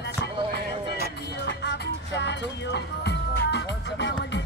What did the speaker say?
7-2. 1-7-1.